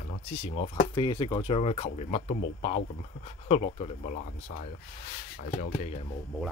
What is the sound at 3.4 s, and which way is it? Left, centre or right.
Speech, left.